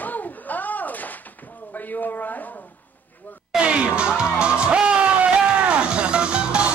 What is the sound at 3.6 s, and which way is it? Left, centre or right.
Music, centre.